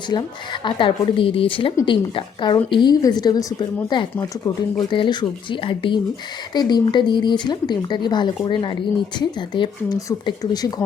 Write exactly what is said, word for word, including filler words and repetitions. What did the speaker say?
ছিলাম আর তারপরে দিয়ে দিয়েছিলাম ডিমটা, কারণ এই ভেজিটেবল স্যুপের মধ্যে একমাত্র প্রোটিন বলতে গেলে সবজি আর ডিমই। তাই ডিমটা দিয়ে দিয়েছিলাম। ডিমটা দিয়ে ভালো করে নাড়িয়ে নিচ্ছি যাতে স্যুপটা একটু বেশি ঘন।